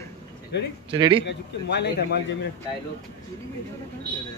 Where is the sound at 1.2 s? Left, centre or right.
Left.